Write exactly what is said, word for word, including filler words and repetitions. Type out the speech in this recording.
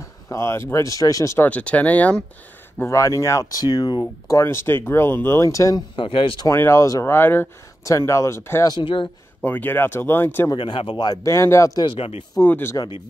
Uh, registration starts at ten A M We're riding out to Garden State Grill in Lillington. Okay, it's twenty dollars a rider, ten dollars a passenger. When we get out to Lillington, we're gonna have a live band out there. There's gonna be food. There's gonna be